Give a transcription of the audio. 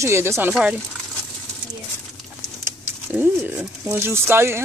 You get this on the party? Yeah. Ooh. Was you skating?